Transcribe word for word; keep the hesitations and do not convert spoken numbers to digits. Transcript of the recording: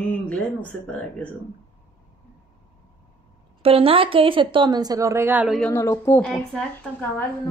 Inglés, no sé para qué son. Pero nada que dice, tomen, se lo regalo, yo no lo ocupo. Exacto, cabal.